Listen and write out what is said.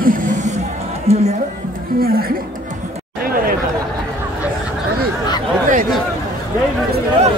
यो ल्याएर यहाँ राख्ने।